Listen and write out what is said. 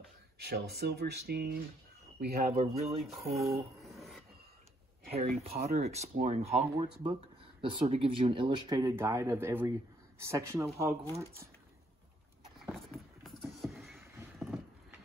Shel Silverstein. We have a really cool Harry Potter Exploring Hogwarts book that sort of gives you an illustrated guide of every section of Hogwarts.